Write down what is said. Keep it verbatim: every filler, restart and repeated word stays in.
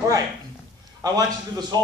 All right. I want you to do this whole.